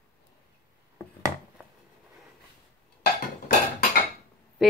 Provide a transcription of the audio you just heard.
(no speech)